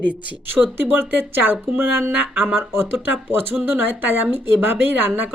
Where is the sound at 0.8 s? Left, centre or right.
Right.